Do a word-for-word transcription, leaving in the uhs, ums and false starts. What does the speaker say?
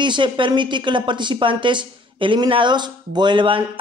Dice, permite que los participantes eliminados vuelvan.